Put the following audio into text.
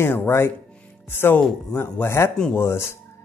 Right? So what happened was,